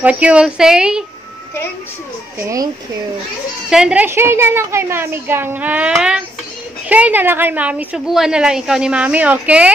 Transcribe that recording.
What you will say? Thank you. Thank you. Sandra, share na lang kay Mami Gang, ha? Share na lang kay Mami. Subuan na lang ikaw ni Mami, okay?